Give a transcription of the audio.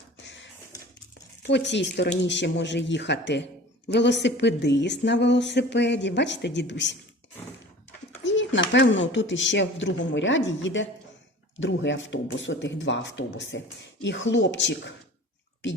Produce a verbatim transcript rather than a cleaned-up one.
По цій стороні ще може їхати велосипедист на велосипеді. Бачите, дідусь? І, напевно, тут іще в другому ряді їде другий автобус, отих два автобуси. І хлопчик.